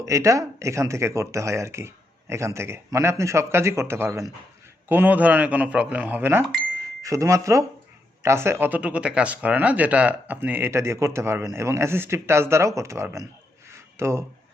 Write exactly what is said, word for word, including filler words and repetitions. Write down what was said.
এটা এখান থেকে করতে হয় আর কি, এখান থেকে মানে আপনি সব কাজই করতে পারবেন, কোনো ধরনের কোনো প্রবলেম হবে না। শুধুমাত্র টাচে অতটুকুতে কাজ করে না যেটা আপনি এটা দিয়ে করতে পারবেন, এবং অ্যাসিস্টিভ টাচ দ্বারাও করতে পারবেন। তো।